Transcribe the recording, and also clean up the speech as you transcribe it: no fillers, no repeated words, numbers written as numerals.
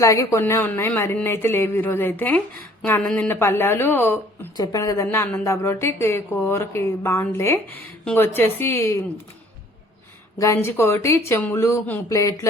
అలాగే కొన్నే ఉన్నాయి, మరిన్ని అయితే లేవు ఈరోజు అయితే. అన్నం తిన్న పళ్ళాలు చెప్పాను కదండి, అన్నం దబరోటి, కూరకి బాండ్లే. ఇంకొచ్చేసి గంజి కోటి, చెమ్ములు, ప్లేట్లు.